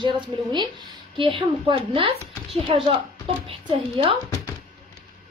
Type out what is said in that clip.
حجيرات ملونين كيحمقوا البنات، شي حاجة top حتى هي.